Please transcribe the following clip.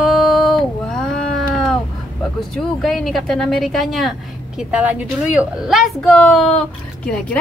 Wow, bagus juga ini Kapten Amerikanya. Kita lanjut dulu yuk. Let's go. Kira-kira